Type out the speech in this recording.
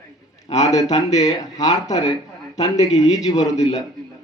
ಆದ್ರೆ ತಂದೆ ಹಾರ್ತಾರೆ, ತಂದೆಗೆ ಈಜು ಬರುದಿಲ್ಲ.